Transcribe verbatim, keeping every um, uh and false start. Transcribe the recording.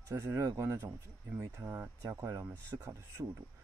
这是乐观的种子，因为它加快了我们思考的速度。